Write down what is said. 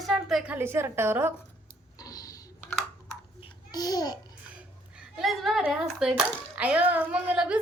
सांडतोय खाली शर्टावर हो. लयच भारी हसतोय ग. आयो, मम्मीला.